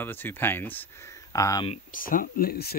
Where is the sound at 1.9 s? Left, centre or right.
Left.